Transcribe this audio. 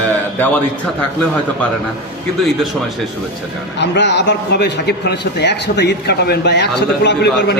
দেওয়ার ইচ্ছা থাকলে হয়তো পারে না, কিন্তু ঈদের সময় সেই শুভেচ্ছা জানায়। আমরা আবার কবে শাকিব খানের সাথে একসাথে ঈদ কাটাবেন বা একসাথে কোলাকুলি করবেন?